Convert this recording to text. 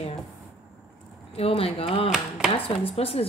Oh my God, that's why this person is